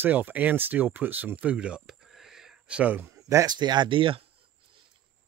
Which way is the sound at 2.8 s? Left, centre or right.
Right.